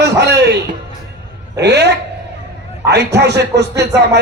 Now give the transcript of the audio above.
झाले. एक ऐतिहासिक कुस्तीचा.